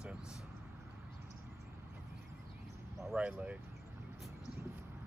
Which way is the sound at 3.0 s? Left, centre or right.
Centre.